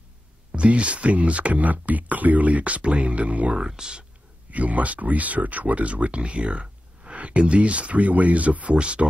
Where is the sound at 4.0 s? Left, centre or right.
Right.